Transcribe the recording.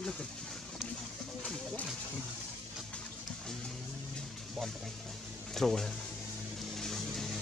Troll.